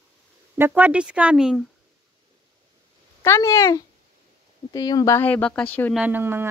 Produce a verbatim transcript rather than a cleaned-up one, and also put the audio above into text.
The quad is coming. Come here. Ito yung bahay bakasyonan ng mga